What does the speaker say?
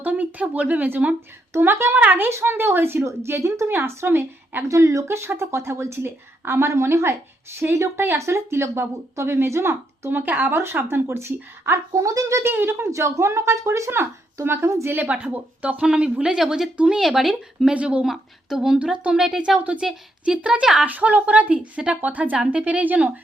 মিথ্যে বলবে মেজমা? তোমাকে আমার আগেই সন্দেহ হয়েছিল যেদিন তুমি আশ্রমে একজন লোকের সাথে কথা বলছিলে। আমার মনে হয় সেই লোকটাই আসলে তিলকবাবু। তবে মেজমা, তোমাকে আবারও সাবধান করছি, আর কোনোদিন যদি এইরকম জঘন্য কাজ করেছো না, তোমাকে আমি জেলে পাঠাবো। তখন আমি ভুলে যাব যে তুমি এ বাড়ির মেজ বৌমা। তো বন্ধুরা, তোমরা এটাই চাও তো যে চিত্রা যে আসল অপরাধী সেটা কথা জানতে পেরেই যেন।